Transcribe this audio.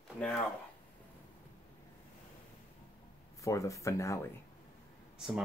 Now, for the finale. So my